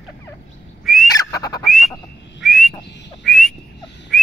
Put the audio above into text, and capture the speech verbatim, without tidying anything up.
(no speech)